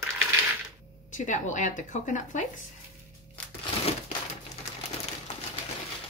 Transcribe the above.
To that we'll add the coconut flakes.